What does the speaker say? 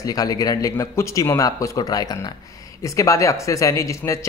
खाली grand league में कुछ टीमों में आपको इसको ट्राई करना है। इसके बाद है अक्षय सैनी, जिसने